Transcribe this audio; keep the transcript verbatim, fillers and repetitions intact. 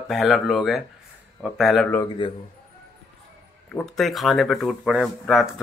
पहला व्लॉग है और पहला व्लॉग ही देखो, उठते ही खाने पे टूट पड़े। रात।